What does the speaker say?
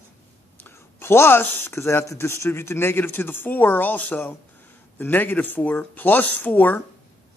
Plus, because I have to distribute the negative to the 4 also, the negative 4 plus 4.